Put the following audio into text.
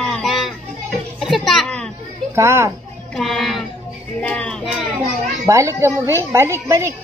Ta. Asa ta? Ka. Ka. La. Balik na mo, be. Balik, balik.